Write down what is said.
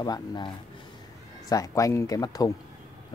Các bạn giải quanh cái mặt thùng.